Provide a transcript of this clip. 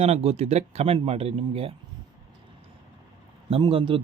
ಗೊತ್ತಿದ್ದರೆ ಕಮೆಂಟ್ ಮಾಡಿರಿ ನಿಮಗೆ. ನಮಗಂತೂ.